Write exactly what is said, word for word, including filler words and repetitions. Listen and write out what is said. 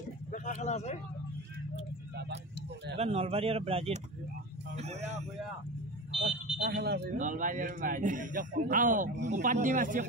কাৰ খেলা আছে? এবাৰ নলবাৰী আৰু ব্ৰাজিল। কাৰ খেলা আছে? নলবাৰী আৰু ব্ৰাজিল। আহ উপাধি মাৰছি।